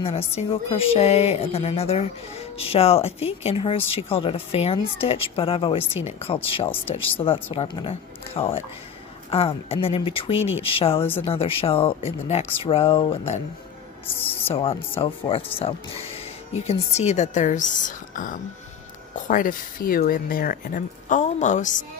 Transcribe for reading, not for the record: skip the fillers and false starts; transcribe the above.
And then a single crochet, and then another shell. I think in hers she called it a fan stitch, but I've always seen it called shell stitch, so that's what I'm going to call it. And then in between each shell is another shell in the next row, and then so on and so forth. So you can see that there's quite a few in there, and I'm almost